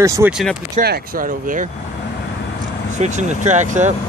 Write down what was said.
They're switching up the tracks right over there. Switching the tracks up.